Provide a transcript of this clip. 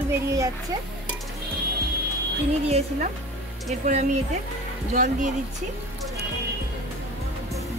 বেরিয়ে যাচ্ছে। চিনি দিয়েছিলাম, এরপরে আমি এতে জল দিয়ে দিচ্ছি।